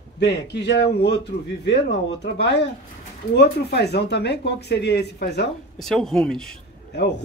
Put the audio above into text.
Bem, aqui já é um outro viveiro, uma outra baia. Um outro fazão também. Qual que seria esse fazão? Esse é o Rumes. É o